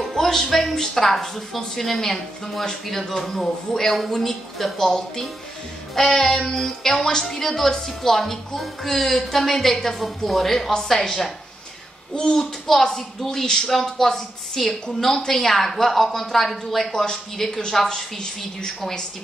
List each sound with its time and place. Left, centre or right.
0.0 s a woman's voice: centre
12.2 s a woman's voice: centre